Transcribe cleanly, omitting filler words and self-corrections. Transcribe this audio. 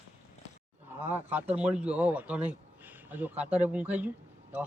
હા, ખાતર મળી ગયું, હવે વાંધો નહીં. હજુ ખાતર એ પૂંખાઈ ગયું. તો.